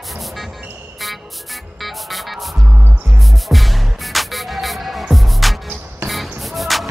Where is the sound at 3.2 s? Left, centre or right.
Centre.